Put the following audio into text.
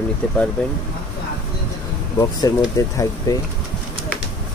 নিতে পারবেন। বক্সের মধ্যে থাকবে।